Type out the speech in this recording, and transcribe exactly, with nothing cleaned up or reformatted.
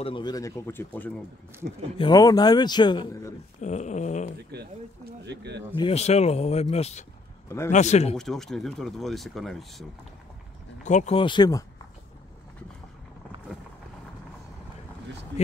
Renoviranje koliko će poželjno. Je ovo najveće, nije selo, ovo je mesto? Pa najveće, Naselje. U opštini Dimitrovgrad vodi se kao najveće selo. Koliko vas ima?